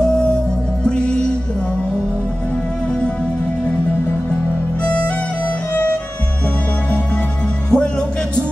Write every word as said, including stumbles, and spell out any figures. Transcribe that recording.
Quello che tu.